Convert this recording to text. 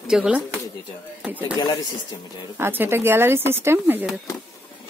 যেগুলো এটা gallery system এটা। আচ্ছা, এটা গ্যালারি সিস্টেম, এই যে দেখুন।